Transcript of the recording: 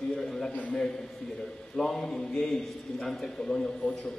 Theater and Latin American theater, long engaged in anti-colonial cultural